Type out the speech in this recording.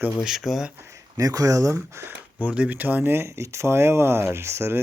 Başka ne koyalım? Burada bir tane itfaiye var. Sarı.